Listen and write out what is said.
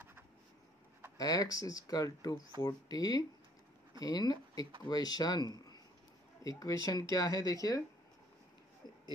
X equal to 40 in equation. Equation क्या है देखिए।